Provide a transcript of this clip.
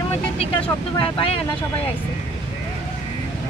মধ্যে থেকে শব্দ পায় না সবাই আইছে।